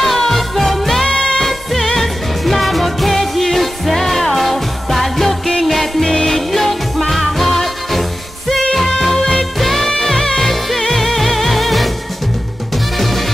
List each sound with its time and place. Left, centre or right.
0.0 s music: centre
1.0 s music: left
1.4 s music: centre
12.9 s music: centre